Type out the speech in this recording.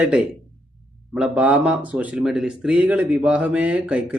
ആയിട്ടേ നമ്മളെ ഭാമ സോഷ്യൽ മീഡിയയിൽ സ്ത്രീകൾ വിവാഹമേ കഴിക്കരുത്.